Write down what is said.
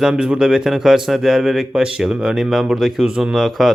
Biz burada beta'nın karşısına değer vererek başlayalım. Örneğin ben buradaki uzunluğa K